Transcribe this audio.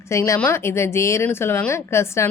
சரிங்களாம்மா? இதை ஜேருன்னு சொல்லுவாங்க, கஸ்ரான்னு.